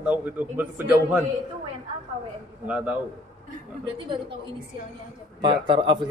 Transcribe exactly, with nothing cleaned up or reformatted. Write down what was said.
Tahu itu, berarti kejauhan. Itu W N A apa W N I? Nggak tahu. Berarti baru tahu inisialnya aja. Pak Tar.